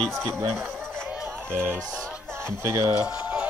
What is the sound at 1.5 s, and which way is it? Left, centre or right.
Speech, right.